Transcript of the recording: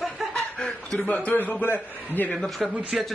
Który ma, to jest w ogóle, nie wiem, na przykład mój przyjaciel.